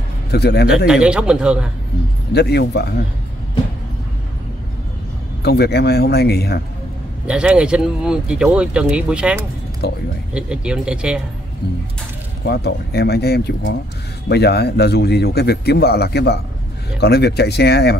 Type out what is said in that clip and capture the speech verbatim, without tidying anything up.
Thực sự là em rất yêu. Tại vẫn sống bình thường à. Ừ, rất yêu vợ ha. Công việc em hôm nay nghỉ hả? Dạ sáng ngày xin chị chủ cho nghỉ buổi sáng. Tội vậy. Chiều anh chạy xe. Ừ. Quá tội. Em anh thấy em chịu khó. Bây giờ ấy, là dù gì dù cái việc kiếm vợ là kiếm vợ. Dạ. Còn cái việc chạy xe em.